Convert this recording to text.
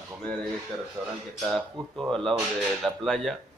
Comer en este restaurante que está justo al lado de la playa.